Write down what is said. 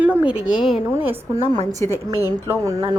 మీరు ఏ నూనె వేసుకున్నా మంచిదే. మీ ఇంట్లో ఉన్న.